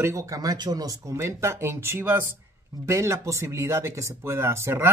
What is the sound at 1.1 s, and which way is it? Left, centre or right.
Speech, right.